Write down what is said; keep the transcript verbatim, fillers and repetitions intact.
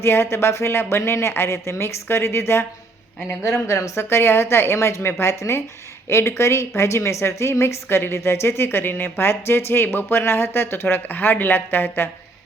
હતા બાફેલા, બંનેને આ રીતે મિક્સ કરી દીધા અને ગરમ ગરમ સકરિયા હતા એમાં જ મેં ભાતને એડ કરી ભાજી મેસરથી મિક્સ કરી લીધા, જેથી કરીને ભાત જે છે એ બપોરના હતા તો થોડાક હાર્ડ લાગતા હતા.